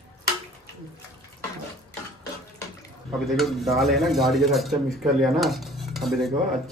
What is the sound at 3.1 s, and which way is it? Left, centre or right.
Speech, centre.